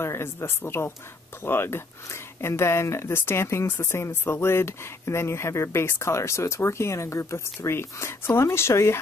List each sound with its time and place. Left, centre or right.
0.0 s speech: left